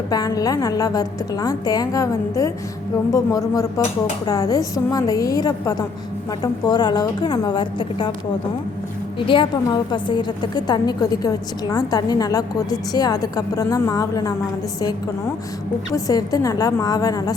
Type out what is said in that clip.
பேனில் நல்லா வறுத்துக்கலாம். தேங்காய் வந்து ரொம்ப மொறுமொறுப்பாக போகக்கூடாது. சும்மா அந்த ஈரப்பதம் மட்டும் போகிற அளவுக்கு நம்ம வறுத்துக்கிட்டால் போதும். இடியாப்ப மாவு பசைகிறதுக்கு தண்ணி கொதிக்க வச்சுக்கலாம். தண்ணி நல்லா கொதித்து அதுக்கப்புறம் தான் மாவில் நம்ம வந்து சேர்க்கணும். உப்பு சேர்த்து நல்லா மாவை நல்லா